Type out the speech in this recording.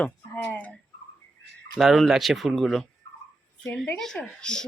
হ্যাঁ। দারুণ লাগছে ফুলগুলো। সেন্ট দেখেছো?